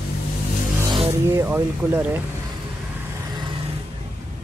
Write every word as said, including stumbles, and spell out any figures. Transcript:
और ये oil cooler है।